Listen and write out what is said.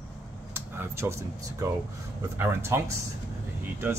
I've chosen to go with Aaron Tonks. He does